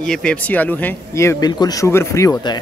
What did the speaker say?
ये पेप्सी आलू हैं, ये बिल्कुल शुगर फ्री होता है।